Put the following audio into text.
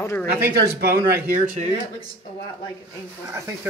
I think there's bone right here too. That looks a lot like an ankle. I think.